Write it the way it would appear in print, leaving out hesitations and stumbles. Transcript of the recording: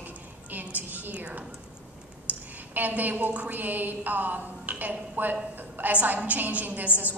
Into here. And they will create, as I'm changing this as